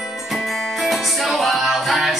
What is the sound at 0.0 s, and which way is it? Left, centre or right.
Music, centre.